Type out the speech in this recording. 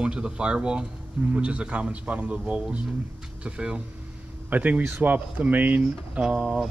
Into the firewall, which is a common spot on the Volvos to fail. I think we swapped the main.